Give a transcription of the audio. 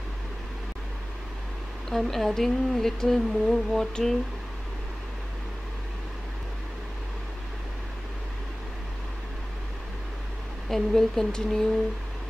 I'm adding little more water and will continue.